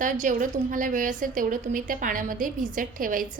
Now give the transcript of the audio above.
जेवढं तुम्हाला वेळ असेल तेवढं तुम्ही त्या पाण्यामध्ये भिजत ठेवायचं.